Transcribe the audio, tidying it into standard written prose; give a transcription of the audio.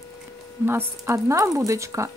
У нас одна будочка.